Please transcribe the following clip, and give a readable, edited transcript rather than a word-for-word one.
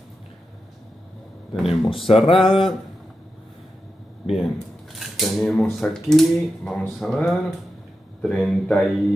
Tenemos cerrada. Bien, tenemos aquí, vamos a ver, 30.